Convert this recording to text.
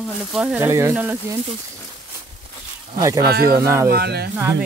No le puedo hacer así, no lo siento. Ay, que no ha sido nada.